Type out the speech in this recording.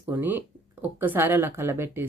ఒక్కసారి అలా కలబెట్టేసి.